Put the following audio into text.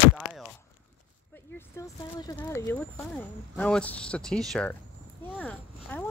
style. But you're still stylish without it. You look fine. No, it's just a t-shirt. Yeah. I want.